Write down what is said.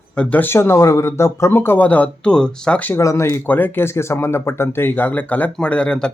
ದರ್ಶನ್ ಅವರ ವಿರುದ್ಧ ಪ್ರಮುಖವಾದ 10 ಸಾಕ್ಷಿಗಳನ್ನು ಈ ಕೊಲೆ ಕೇಸ್ಗೆ ಸಂಬಂಧಪಟ್ಟಂತೆ ಈಗಾಗಲೇ ಕಲೆಕ್ಟ್ ಮಾಡಿದ್ದಾರೆ ಅಂತ.